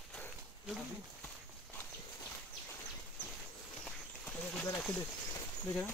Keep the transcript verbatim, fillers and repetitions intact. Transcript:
उधर ऐसे देख देख रहा।